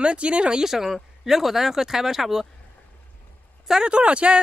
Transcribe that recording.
们吉林省一省人口咱和台湾差不多，咱这多少钱？